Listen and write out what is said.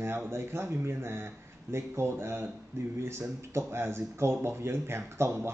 វតីខ្លះវាមានអាលេខកូដ division ផ្ទុកអា zip code របស់យើង5ខ្ទង់របស់។